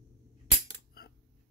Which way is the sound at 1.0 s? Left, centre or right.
Left.